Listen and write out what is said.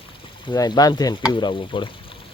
બાંધે ને પીવરાવવું પડે.